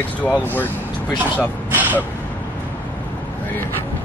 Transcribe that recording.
Do all the work to push yourself up. Right here.